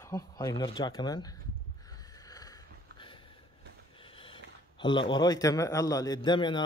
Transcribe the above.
هاي بنرجع كمان. هلا وراي تمام، هلا اللي قدامي أنا.